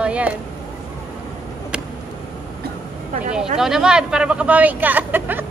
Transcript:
Ayan. Sige, ikaw naman, para makabawi ka.